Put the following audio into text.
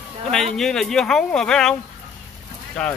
Cái này như là dưa hấu mà phải không? Trời.